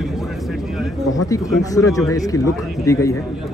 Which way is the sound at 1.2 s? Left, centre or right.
Centre.